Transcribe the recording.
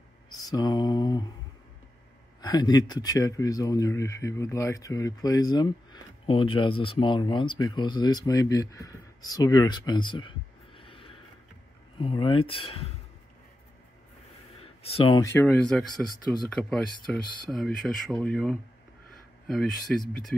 So I need to check with owner if he would like to replace them or just the smaller ones, because this may be super expensive. All right. So here is access to the capacitors which I show you, which sits between.